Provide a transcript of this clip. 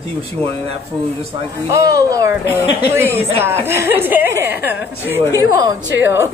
She wanted that food just like we did. Oh, Lord, babe. Please stop. Damn. He won't chill.